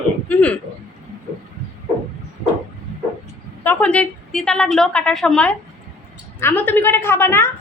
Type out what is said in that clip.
হুম। তখন যে তিতা লাগলো কাটার সময়। আমু তুমি করে খাবা না?